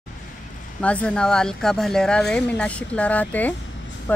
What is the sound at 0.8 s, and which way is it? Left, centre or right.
Speech, centre.